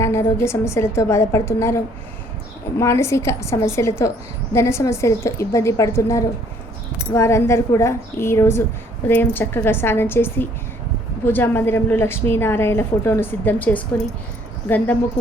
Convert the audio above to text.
అనారోగ్య సమస్యలతో బాధపడుతున్నారు, మానసిక సమస్యలతో, ధన సమస్యలతో ఇబ్బంది పడుతున్నారు, వారందరూ కూడా ఈరోజు ఉదయం చక్కగా స్నానం చేసి పూజా మందిరంలో లక్ష్మీనారాయణ ఫోటోను సిద్ధం చేసుకొని గంధము.